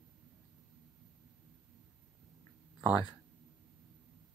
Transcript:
5.